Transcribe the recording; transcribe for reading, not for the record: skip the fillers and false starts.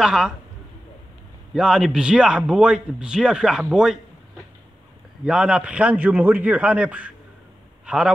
Иани бзиа ҳбоит, бзиа шәаҳбоит. Иани аԥхьан Џьумҳургьы иҳәан еиԥш, ҳара.